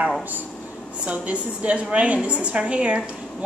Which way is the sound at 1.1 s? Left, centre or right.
Right.